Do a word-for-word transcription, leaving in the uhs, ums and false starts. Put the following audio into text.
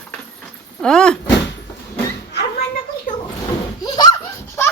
अ. अरे नको येऊ.